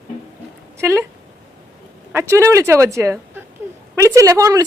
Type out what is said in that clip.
ചെല്ല്. അച്ചുവിനെ വിളിച്ചോ കൊച്ച്? വിളിച്ചില്ലേ? ഫോൺ വിളിച്ചു.